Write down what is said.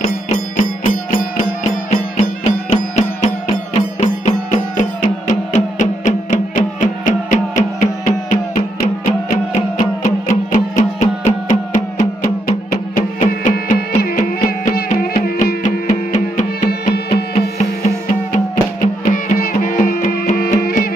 (no speech)